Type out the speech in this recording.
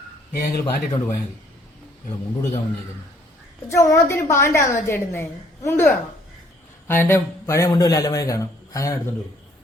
നീ എങ്കിലും പാൻറ്റിട്ടോണ്ട് പോയാൽ മതി. ഇവിടെ മുണ്ട് കൊടുക്കാൻ വന്നേക്കുന്നു. അച്ഛാ, ഓണത്തിന് പാന്റാന്നോ അച്ഛാ ഇടുന്നേ? മുണ്ട് വേണം. ആ, എന്റെ പഴയ മുണ്ടുമല്ല അലമാരി കാണും, അങ്ങനെ എടുത്തോണ്ട് വരും.